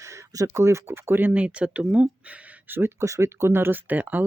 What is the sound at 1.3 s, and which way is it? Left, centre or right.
Speech, right.